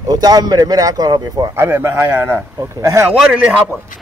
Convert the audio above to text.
Otu ahụ mere aka ọhụrụ before a na-eme ha ya na. Okay. Ehe, what really happened?